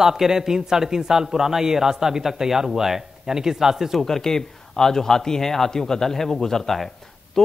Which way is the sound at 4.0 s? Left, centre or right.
Centre.